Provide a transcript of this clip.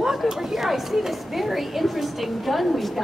Walk over here, I see this very interesting gun we've got.